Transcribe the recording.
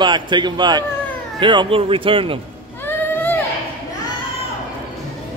Back, take them back. Here, I'm going to return them.